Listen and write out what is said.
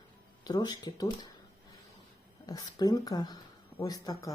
Трошки тут спинка ось така.